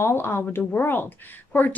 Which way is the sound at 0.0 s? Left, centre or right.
Left.